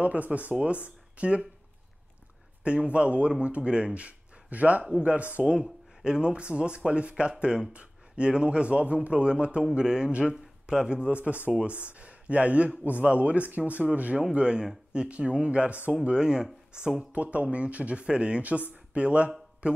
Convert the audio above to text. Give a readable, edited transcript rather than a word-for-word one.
Para as pessoas que tem um valor muito grande. Já o garçom, ele não precisou se qualificar tanto e ele não resolve um problema tão grande para a vida das pessoas. E aí, os valores que um cirurgião ganha e que um garçom ganha são totalmente diferentes pelo